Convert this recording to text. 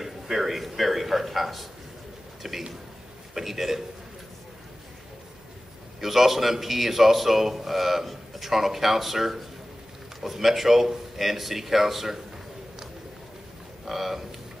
Very, very hard task to beat, but he did it. He was also an MP, he was also a Toronto councillor, both Metro and a city councillor.